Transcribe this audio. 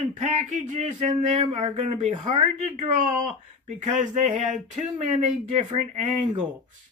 And packages in them are going to be hard to draw because they have too many different angles.